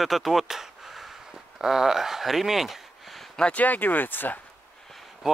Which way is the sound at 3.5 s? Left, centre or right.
Left.